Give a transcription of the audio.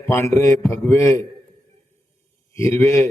पांढरे, भगवे, हिरवे.